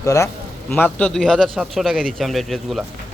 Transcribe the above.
করা। মাত্র 2700 টাকায় দিচ্ছি আমরা এই ড্রেসগুলো।